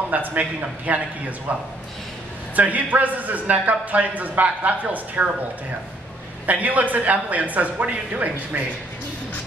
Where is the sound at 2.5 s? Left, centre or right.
Right.